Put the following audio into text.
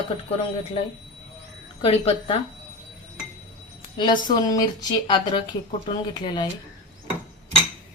Cut करून घेतलाय, कढीपत्ता, लसूण, मिरची, अद्रक हे कुटून घेतलेलं आहे.